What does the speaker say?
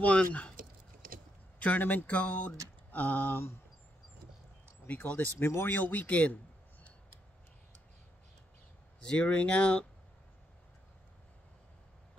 One tournament code. What do you call this? Memorial Weekend. Zeroing out.